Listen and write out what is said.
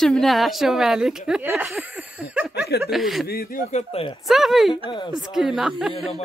شمناها، حشومه عليك. كدوز فيديو كطيح. صافي مسكينه.